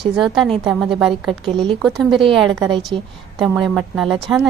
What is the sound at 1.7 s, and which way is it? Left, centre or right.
A woman's voice, centre.